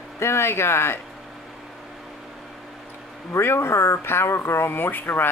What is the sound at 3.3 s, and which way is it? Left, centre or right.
Speech, left.